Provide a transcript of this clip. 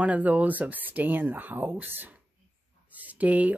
One of those of stay in the house. Stay